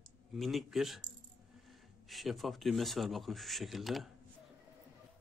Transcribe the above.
Minik bir şeffaf düğmesi var, bakın şu şekilde.